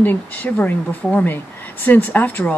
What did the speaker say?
Shivering before me, since, after all,